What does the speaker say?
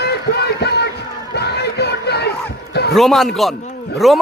রোমানগণ।